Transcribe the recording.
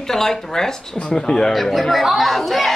To light the rest? Yeah, We were all lit.